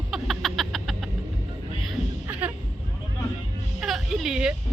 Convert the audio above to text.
อีหลี